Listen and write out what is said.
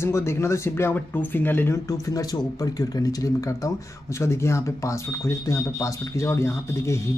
को देखना तो सिंपली यहाँ पर टू फिंगर ले लीजिए, टू फिंगर से ऊपर की ओर करनी। चलिए मैं करता हूँ। उसका देखिए यहाँ पे पासवर्ड खोजिए तो यहाँ पे पासवर्ड कीजिए और यहाँ पे देखिए।